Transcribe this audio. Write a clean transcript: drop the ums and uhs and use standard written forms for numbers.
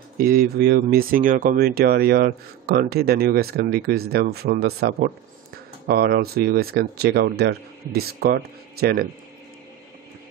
If you're missing your community or your country, then you guys can request them from the support, or also you guys can check out their Discord channel.